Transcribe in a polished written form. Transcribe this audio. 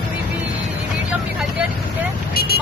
ఈ వీడియో మీకు అందేది ఉంటే.